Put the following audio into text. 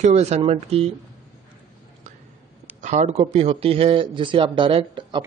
हुए असाइनमेंट की hard copy होती है जिसे आप डायरेक्ट।